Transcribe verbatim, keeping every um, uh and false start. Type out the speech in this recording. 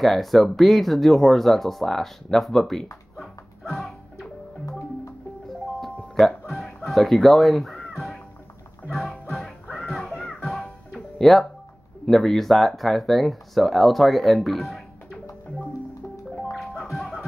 Okay, so B to do horizontal slash. Nothing but B. Okay, so keep going. Yep, never use that kind of thing. So L target and B.